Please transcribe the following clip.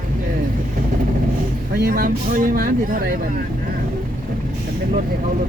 เออ เขายังมาที่เท่าใดบัดนี้ คันเป็นรถให้เขารถ